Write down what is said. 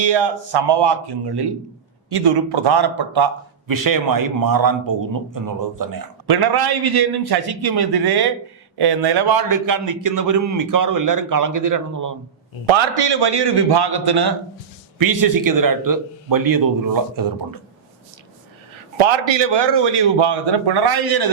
സമവാക്യങ്ങളിൽ ഇതൊരു പ്രധാനപ്പെട്ട വിഷയമായി മാറാൻ പോകുന്നു എന്നുള്ളത് തന്നെയാണ്. പിണറായി വിജയനും ശശിക്കുമെതിരെ നിലപാടെടുക്കാൻ നിൽക്കുന്നവരും മിക്കവാറും എല്ലാവരും കളങ്കിതരാണെന്നുള്ളതാണ്. പാർട്ടിയിലെ വലിയൊരു വിഭാഗത്തിന് പി ശശിക്കെതിരായിട്ട് വലിയ തോതിലുള്ള എതിർപ്പുണ്ട്. പാർട്ടിയിലെ വേറൊരു വലിയ വിഭാഗത്തിന് പിണറായി വിജയനെതിരെ.